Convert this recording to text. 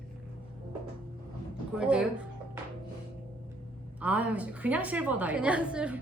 골드. 아유, 그냥 실버다 이거. 그냥 실버.